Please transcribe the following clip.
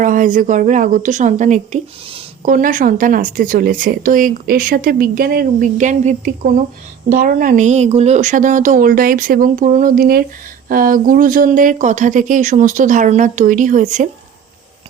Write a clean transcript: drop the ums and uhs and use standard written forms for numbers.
হয় যে গর্ভের আগত সন্তান একটি কন্যা সন্তান আসতে চলেছে। তো এর সাথে বিজ্ঞান ভিত্তিক কোনো ধারণা নেই। এগুলো সাধারণত ওল্ড ওয়াইফস এবং পুরোনো দিনের গুরুজনদের কথা থেকে এই সমস্ত ধারণা তৈরি হয়েছে।